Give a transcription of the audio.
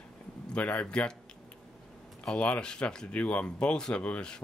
But I've got a lot of stuff to do on both of them as